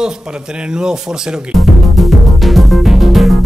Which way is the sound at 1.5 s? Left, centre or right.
Centre.